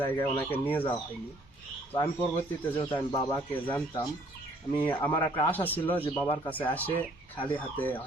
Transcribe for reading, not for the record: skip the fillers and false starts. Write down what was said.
জায়গায় ওনাকে নিয়ে যাওয়া হয়নি। তো আমি পরবর্তীতে যেহেতু আমি বাবাকে জানতাম, আমার একটা আশা ছিল যে বাবার কাছে আসে খালি হাতে।